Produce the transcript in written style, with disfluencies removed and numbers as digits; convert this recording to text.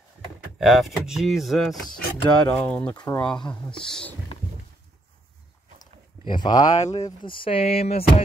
After Jesus died on the cross. If I live the same as I